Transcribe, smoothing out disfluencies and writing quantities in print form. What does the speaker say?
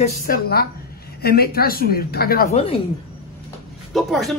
Esse celular é meio traiçoeiro, tá gravando ainda. Tô postando.